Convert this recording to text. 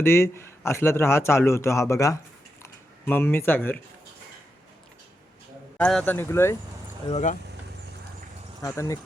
कधी असला तर हा चालू होतो. हा बघा मम्मीचा घर. काय आता निघलोय, हे बघा आता.